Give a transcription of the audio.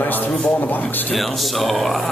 Nice through ball in the box. You know, so.